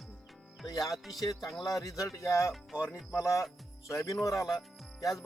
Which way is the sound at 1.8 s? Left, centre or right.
Left.